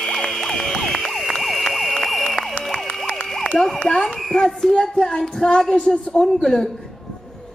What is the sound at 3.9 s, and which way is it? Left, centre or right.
A child's voice, centre.